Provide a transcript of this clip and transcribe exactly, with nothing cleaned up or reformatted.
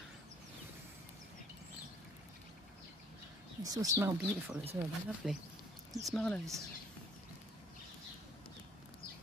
They still smell beautiful as well. They're lovely. You can smell those.